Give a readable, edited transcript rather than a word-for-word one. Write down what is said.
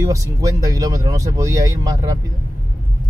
Iba a 50 kilómetros, no se podía ir más rápido.